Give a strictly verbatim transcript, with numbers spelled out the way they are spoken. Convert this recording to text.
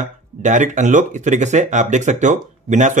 Direct unlock इस तरीके से आप देख सकते हो बिना।